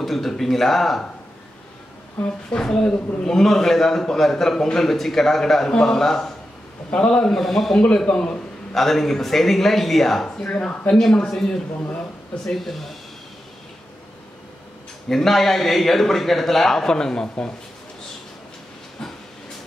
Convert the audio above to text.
கொடுத்துக்கிட்டு இருப்பீங்களா? முன்னோர்கள் ஏதாவது இடத்துல பொங்கல் வச்சு கடா கடா இருப்பாங்களா? கடலா இருக்க மாட்டாங்க, பொங்கல் வைப்பாங்க. அதை நீங்க இப்ப செய்றீங்களா இல்லையா? கன்னியம்மன் செஞ்சு இருப்பாங்க, இப்போ செய்ய தெரியல. என்ன ஐயா இது ஏடு படிக்கிற இடத்துல? Of பண்ணுங்கம்மா phone.